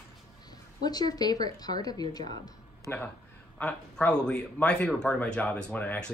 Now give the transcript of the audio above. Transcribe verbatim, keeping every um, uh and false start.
What's your favorite part of your job? Nah, I, probably my favorite part of my job is when I actually